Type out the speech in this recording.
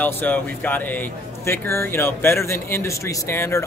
So we've got a thicker, you know, better than industry standard.